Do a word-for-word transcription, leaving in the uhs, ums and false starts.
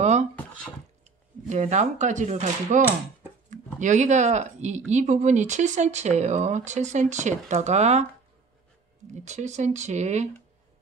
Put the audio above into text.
이제 나뭇가지를 가지고 여기가 이, 이 부분이 칠 센티미터예요. 칠 센티미터에다가 칠 센티미터.